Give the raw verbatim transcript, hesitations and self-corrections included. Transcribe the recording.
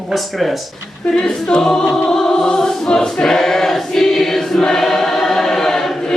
Воскрес! Христос воскрес із мертвих.